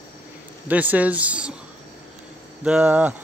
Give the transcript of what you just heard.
This is the